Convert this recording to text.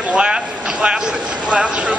Latin Classics classroom.